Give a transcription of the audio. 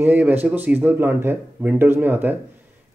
ये वैसे तो सीजनल प्लांट है, विंटर्स में आता है।